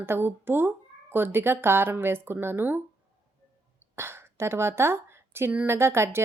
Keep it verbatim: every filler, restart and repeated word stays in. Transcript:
ఉప్పు, కొద్దిగా కారం వేసుకున్నాను. తర్వాత చిన్నగా కట్.